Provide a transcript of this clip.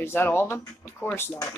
Is that all of them? Of course not.